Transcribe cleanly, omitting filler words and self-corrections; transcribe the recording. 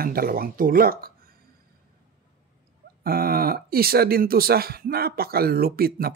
Dalawang tulak. Isa din to sa napakalupit na.